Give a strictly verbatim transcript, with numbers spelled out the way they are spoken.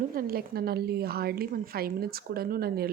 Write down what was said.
ನಾನು ಲೈಕ್ ನಾನು ಅಲ್ಲಿ ಹಾರ್ಡ್ಲಿ ಒಂದು ಫೈವ್ ಮಿನಿಟ್ಸ್ ಕೂಡ ನಾನು.